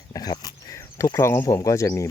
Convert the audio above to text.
นะครับ ทุกคลองของผมก็จะมี